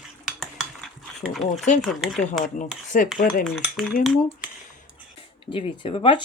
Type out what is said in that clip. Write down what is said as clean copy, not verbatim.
О, це вже буде гарно. Все перемішуємо. Дивіться, ви бачите?